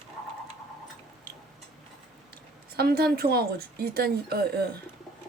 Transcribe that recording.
삼탄총하고 일단.